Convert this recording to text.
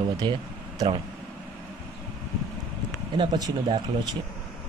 વધે 3. એના પછીનો દાખલો છે.